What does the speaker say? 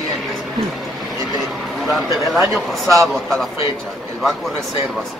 Durante el año pasado hasta la fecha, el Banco de Reservas